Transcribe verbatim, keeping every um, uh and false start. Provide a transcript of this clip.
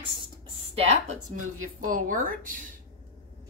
Next step, let's move you forward.